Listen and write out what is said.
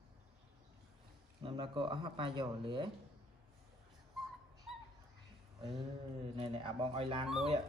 ខ្ញុំដល់ក៏អស់ប៉ាយកលឺអឺនេះអាបងឲ្យឡានមួយ។